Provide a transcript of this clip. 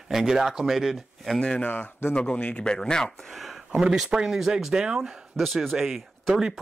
and get acclimated, and then they'll go in the incubator. Now, I'm going to be spraying these eggs down. This is a 30%